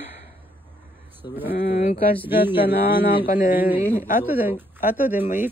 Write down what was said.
うん、昔だったな。なんかね、後でもいい。